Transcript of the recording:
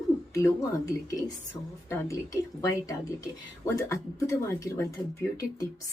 Glow ಆಗಲಿಕ್ಕೆ, soft ಆಗಲಿಕ್ಕೆ, white ಆಗಲಿಕ್ಕೆ ಒಂದು ಅದ್ಭುತವಾಗಿರುವಂಥ ಬ್ಯೂಟಿ ಟಿಪ್ಸ್.